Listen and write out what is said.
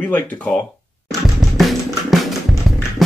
We like to call.